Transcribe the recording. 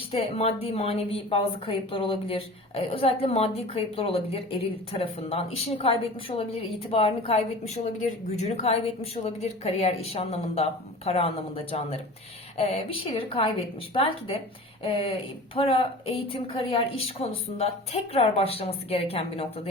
İşte maddi manevi bazı kayıplar olabilir. Özellikle maddi kayıplar olabilir eril tarafından. İşini kaybetmiş olabilir, itibarını kaybetmiş olabilir, gücünü kaybetmiş olabilir. Kariyer, iş anlamında, para anlamında canlarım. Bir şeyleri kaybetmiş. Belki de para, eğitim, kariyer, iş konusunda tekrar başlaması gereken bir noktada.